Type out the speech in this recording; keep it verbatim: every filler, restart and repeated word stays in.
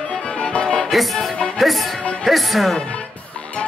Es, es, eso.